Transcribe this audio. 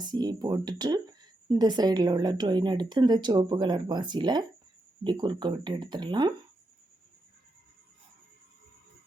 பாசி போட்டுட்டு இந்த சைடில் உள்ள டொயின் எடுத்து இந்த சிவப்பு கலர் பாசியில் இப்படி குறுக்க விட்டு எடுத்துடலாம்.